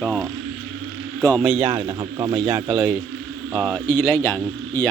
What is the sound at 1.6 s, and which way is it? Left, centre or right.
Speech, centre.